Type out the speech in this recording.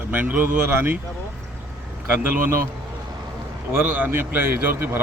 मँग्रोव्हवर आणि कांदलवनावर आणि आपल्या ह्याच्यावरती भराव.